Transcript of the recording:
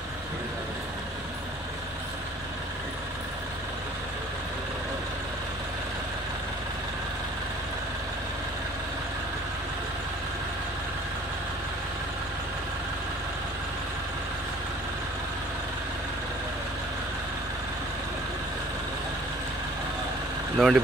இந்த வண்டி.